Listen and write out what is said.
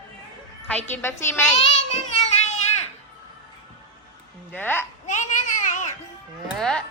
ใครกินเป๊ปซี่แม่ แม่นั่นอะไรอ่ะ เยอะ แม่นั่นอะไรอ่ะ เยอะ